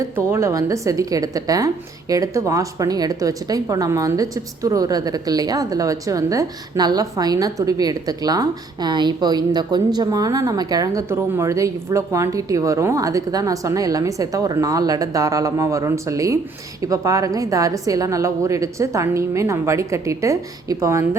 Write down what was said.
தோலை வந்து செதுக்கி எடுத்துட்டேன். எடுத்து வாஷ் பண்ணி எடுத்து வச்சுட்டேன். இப்போ நம்ம வந்து சிப்ஸ் துருவுறது இருக்கு இல்லையா, அதில் வச்சு வந்து நல்லா ஃபைனாக துருவி எடுத்துக்கலாம். இப்போ இந்த கொஞ்சமான நம்ம கிழங்கு துருவும் பொழுது இவ்வளோ குவான்டிட்டி வரும். அதுக்கு தான் நான் சொன்னேன் எல்லாமே சேர்த்தா ஒரு 4 அடை தாராளமாக வரும்னு சொல்லி. இப்போ பாருங்கள், இந்த அரிசியெல்லாம் நல்லா ஊறிடுச்சு. தண்ணியுமே நம்ம வடிகட்டிட்டு இப்போ வந்து